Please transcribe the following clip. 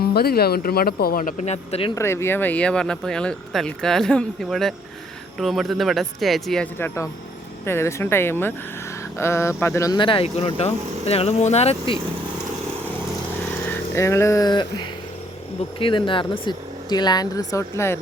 50 കിലോമീറ്ററും കൂടെ പോകാനുണ്ട്. പിന്നെ അത്രയും ഡ്രൈവ് ചെയ്യാൻ വയ്യ പറഞ്ഞപ്പോൾ ഞങ്ങൾ തൽക്കാലം ഇവിടെ റൂം എടുത്തുനിന്ന് ഇവിടെ സ്റ്റേ ചെയ്യാ വെച്ചിട്ടാട്ടോ. അപ്പോൾ ഏകദേശം ടൈം 11:30 ആയിക്കണു കേട്ടോ. അപ്പോൾ ഞങ്ങൾ മൂന്നാറെത്തി. ഞങ്ങൾ ബുക്ക് ചെയ്തിട്ടുണ്ടായിരുന്നു സിറ്റി ലാൻഡ് റിസോർട്ടിലായിരുന്നു.